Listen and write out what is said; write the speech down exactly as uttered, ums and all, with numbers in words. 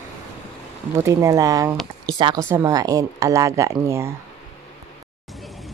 Buti na lang, isa ako sa mga in- alaga niya.